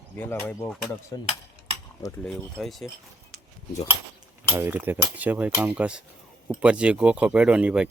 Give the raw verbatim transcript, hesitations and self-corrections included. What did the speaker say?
બેલા ભાઈ બહુ કડક છે ને, એટલે એવું થાય છે. જો આવી રીતે કંઈક છે ભાઈ કામકાજ. ઉપર જે ગોખો પડ્યો ને એ ભાઈ.